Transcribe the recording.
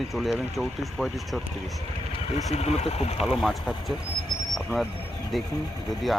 চলে যাবেন 34, 35, 36। এই সিটগুলোতে খুব ভালো মাছ খাচ্ছে। আপনারা দেখুন, যদি।